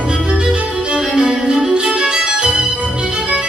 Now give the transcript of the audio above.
(no speech)